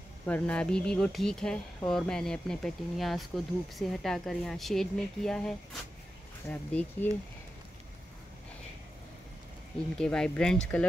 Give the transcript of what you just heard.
वरना अभी भी वो ठीक है। और मैंने अपने पेटूनियास को धूप से हटाकर यहाँ शेड में किया है। और आप देखिए इनके वाइब्रेंट कलर।